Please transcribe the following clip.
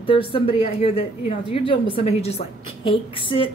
There's somebody out here that, you know, if you're dealing with somebody who just like cakes it.